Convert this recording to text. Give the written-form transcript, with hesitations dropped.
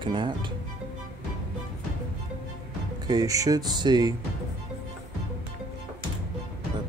Looking at. Okay, you should see that